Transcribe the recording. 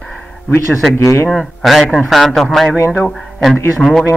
which is again right in front of my window and is moving.